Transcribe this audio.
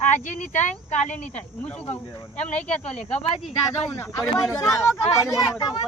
આજે નહીં થાય, કાલે નહીં થાય. હું શું કહું, એમ નહીં કહેતો લે ગબાજી. દાદા હું. ઉપાડી મને.